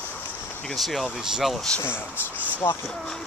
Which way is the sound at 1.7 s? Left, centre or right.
Centre.